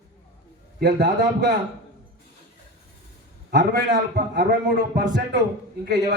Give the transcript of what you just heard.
ఇలా దాదాపుగా 64, 63% ఇంకా.